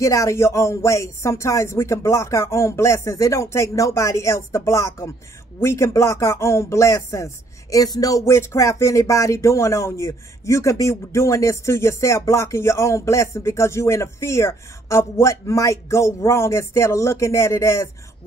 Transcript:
Get out of your own way. Sometimes we can block our own blessings. It don't take nobody else to block them. We can block our own blessings. It's no witchcraft anybody doing on you. You can be doing this to yourself, blocking your own blessing because you in a fear of what might go wrong instead of looking at it as,